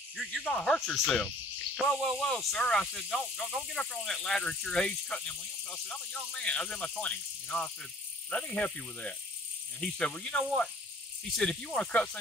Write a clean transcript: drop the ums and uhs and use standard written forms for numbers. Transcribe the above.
You're going to hurt yourself. Whoa, whoa, whoa, sir. I said, don't get up there on that ladder at your age cutting them limbs. I said, I'm a young man. I was in my 20s. You know, I said, let me help you with that. And he said, well, you know what? He said, if you want to cut some